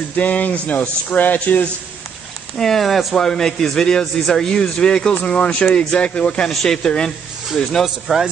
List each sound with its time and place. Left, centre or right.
0.1 s speech: left
2.5 s speech: centre
3.2 s speech: centre
6.5 s speech: centre
7.8 s speech: centre